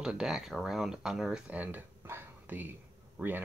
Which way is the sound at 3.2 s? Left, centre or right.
Right.